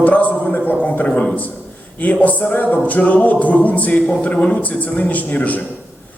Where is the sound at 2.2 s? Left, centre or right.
Left.